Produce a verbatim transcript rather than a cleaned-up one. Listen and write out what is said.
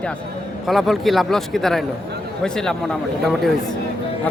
ফলাফল কি লাভ লস কি দাঁড়াইলো? হয়েছে লাভ মোটামুটি। মোটামুটি হয়েছে।